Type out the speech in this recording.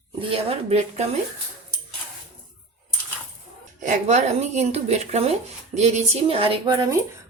দিয়ে আবার ব্রেড ক্রামে একবার আমি কিন্তু ব্রেড ক্রামে দিয়ে দিয়েছি। আমি আরেকবার আমি